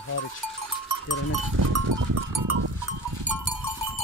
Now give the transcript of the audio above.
Hariç. Gelenek.